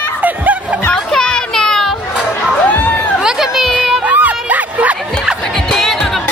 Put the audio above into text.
Okay, now. Look at me, everybody.